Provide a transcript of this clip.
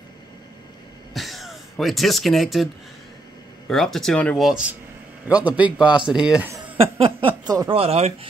We're disconnected. We're up to 200 watts. I got the big bastard here. I thought, righto.